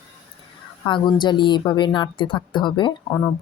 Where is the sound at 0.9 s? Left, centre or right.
Centre.